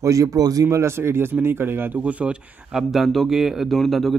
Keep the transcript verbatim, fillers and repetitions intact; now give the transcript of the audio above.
और ये proximal areas में नहीं करेगा। तो कुछ सोच अब दांतों के दोनों दांतों के।